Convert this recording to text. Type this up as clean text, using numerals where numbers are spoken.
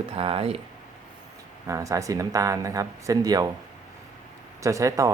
สุดท้าย สายสีน้ำตาลนะครับ เส้นเดียว จะใช้ต่อ